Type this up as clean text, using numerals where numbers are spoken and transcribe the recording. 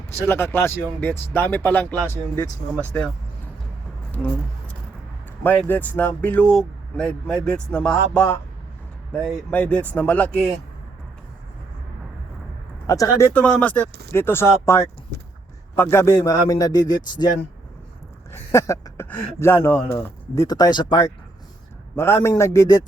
Isa lang kaklase yung dates. Dami palang klase yung dates, mga master. May dates na bilog, may dates na mahaba, may dates na malaki. At saka dito, mga master, dito sa park, paggabi maraming nadi-dates diyan. Diyan, oh, no. Dito tayo sa park. Maraming nagdi-date.